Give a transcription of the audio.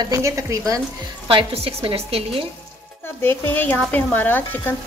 कर देंगे तकरीबन 5 to 6 minutes के लिए। आप देख रहे हैं यहाँ पे हमारा चिकन।